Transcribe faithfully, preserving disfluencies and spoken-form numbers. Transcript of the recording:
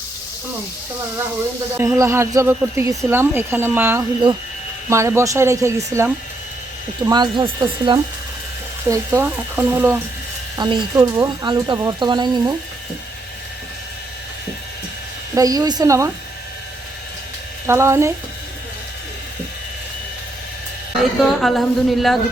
আমি হলো হাঁস জবাই করতে গেছিলাম, এখানে মা হলো মারে বসায় রেখে গেছিলাম, একটু মাছ ভাজতেছিলাম। তো এই তো এখন হলো আমি ই করবো, আলুটা ভর্তা বানাই নিবো। এটা ই হয়েছে না মা, তালা হয় নাই। এই তো আলহামদুলিল্লাহ।